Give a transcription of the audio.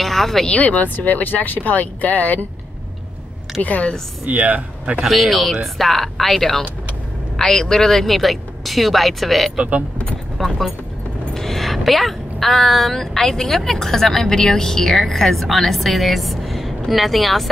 Half of it, you ate most of it, which is actually probably good because Yeah, I kind of ate all of it. he needs that. I don't. I literally made like 2 bites of it. Ba-bum. Wonk, wonk. But yeah, I think I'm going to close out my video here because honestly, there's nothing else.